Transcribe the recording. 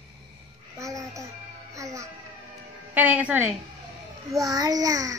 Wala ta. Wala. Kani unsa man ni? Wala.